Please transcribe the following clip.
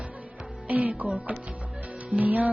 Korkut, neyi?